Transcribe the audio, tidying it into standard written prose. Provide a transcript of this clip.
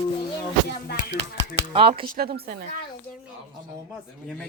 Yemeyeceğim ben. Alkışladım seni. Ama olmaz. Yemek.